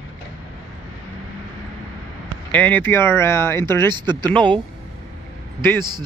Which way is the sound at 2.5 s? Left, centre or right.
Centre.